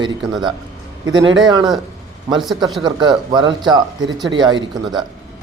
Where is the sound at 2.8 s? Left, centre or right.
Centre.